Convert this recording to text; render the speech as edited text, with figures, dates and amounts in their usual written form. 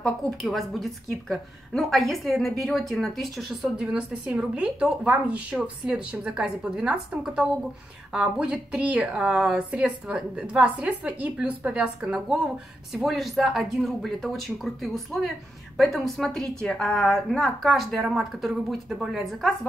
Покупки у вас будет скидка. Ну, а если наберете на 1697 рублей, то вам еще в следующем заказе по 12 каталогу будет два средства и плюс повязка на голову всего лишь за 1 рубль. Это очень крутые условия. Поэтому смотрите, на каждый аромат, который вы будете добавлять в заказ,